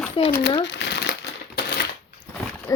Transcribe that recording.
เส้นเนาะ